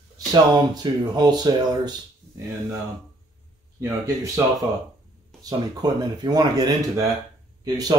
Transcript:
Sell them to wholesalers and, you know, get yourself some equipment. If you want to get into that, get yourself